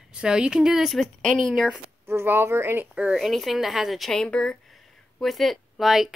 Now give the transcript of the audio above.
So you can do this with any Nerf revolver, or anything that has a chamber with it. Like